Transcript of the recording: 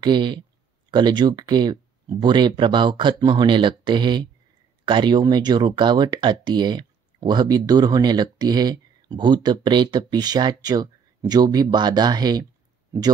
कलयुग के बुरे प्रभाव खत्म होने लगते हैं। कार्यों में जो रुकावट आती है वह भी दूर होने लगती है। भूत प्रेत पिशाच जो भी बाधा है, जो।